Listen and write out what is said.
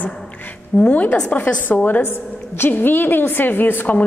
Muitas professoras dividem o serviço com a